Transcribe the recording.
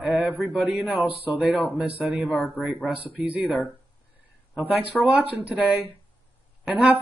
Everybody you know so they don't miss any of our great recipes either. Now, thanks for watching today, and have